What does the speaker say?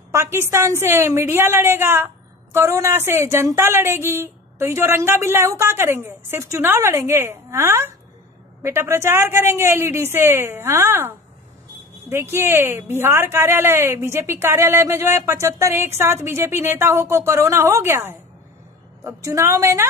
पाकिस्तान से मीडिया लड़ेगा, कोरोना से जनता लड़ेगी, तो ये जो रंगा बिल्ला है वो क्या करेंगे? सिर्फ चुनाव लड़ेंगे? हाँ बेटा, प्रचार करेंगे एलईडी से। हाँ देखिए, बिहार कार्यालय, बीजेपी कार्यालय में जो है 75 एक साथ बीजेपी नेताओं को कोरोना हो गया है। तो अब चुनाव में ना।